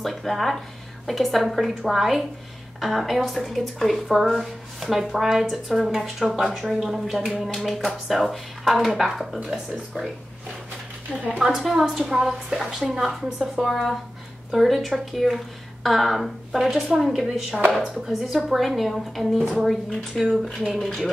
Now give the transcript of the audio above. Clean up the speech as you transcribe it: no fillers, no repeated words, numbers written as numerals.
Like that. Like I said, I'm pretty dry. I also think it's great for my brides. It's sort of an extra luxury when I'm done doing their makeup, so having a backup of this is great. Okay, onto my last two products. They're actually not from Sephora. Sorry to trick you. But I just wanted to give these shout outs because these are brand new and these were YouTube made me do.